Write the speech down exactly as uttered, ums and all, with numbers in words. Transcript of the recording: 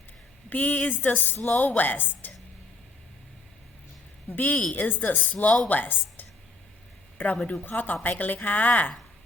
B is the slowest. B is the slowest. เรามาดูข้อต่อไปกันเลยค่ะ